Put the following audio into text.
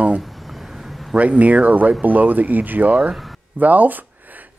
Right near or right below the EGR valve.